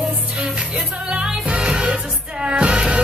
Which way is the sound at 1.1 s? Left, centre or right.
Right.